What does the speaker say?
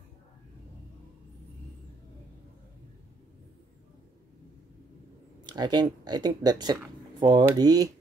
I think that's it for the